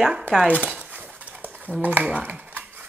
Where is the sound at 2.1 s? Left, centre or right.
Right.